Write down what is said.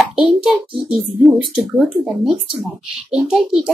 Enter key is used to go to the next line. Enter কিটা।